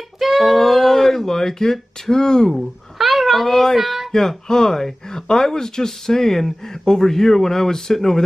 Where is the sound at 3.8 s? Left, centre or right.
Centre.